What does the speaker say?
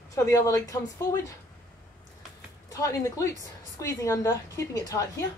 So the other leg comes forward, tightening the glutes, squeezing under, keeping it tight here.